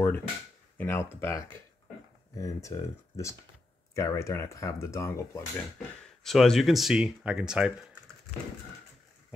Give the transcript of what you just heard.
And out the back into this guy right there, and I have the dongle plugged in. So as you can see, I can type.